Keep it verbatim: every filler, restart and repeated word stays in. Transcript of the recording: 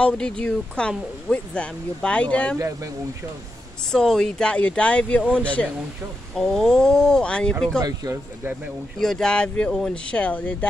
How did you come with them? You buy them? No, I dive my own shells. So you, di- you dive your own shell. I dive my own shells. I Oh, and you pick up. don't buy shells. I dive my own shells. You dive your own shell. You dive.